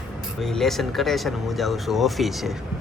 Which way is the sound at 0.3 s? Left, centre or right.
Centre.